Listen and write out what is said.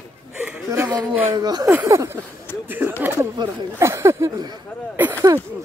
तेरा बाबू आएगा, तेरा ऊपर आएगा।